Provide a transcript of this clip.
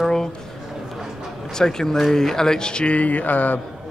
Taking the LHG.